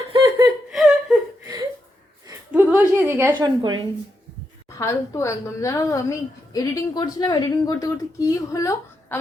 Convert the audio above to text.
দুধ বসিয়েছি, gas on করিনি। ফালতু একদম, জানো তো। আমি এডিটিং করছিলাম, এডিটিং করতে করতে কি হলো।